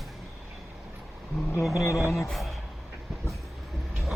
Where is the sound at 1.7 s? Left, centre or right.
Left.